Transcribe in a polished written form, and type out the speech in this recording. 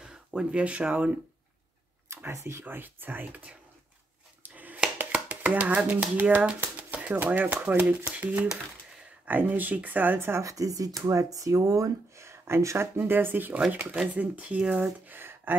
Und wir schauen, was sich euch zeigt. Wir haben hier für euer Kollektiv eine schicksalshafte Situation, ein Schatten, der sich euch präsentiert,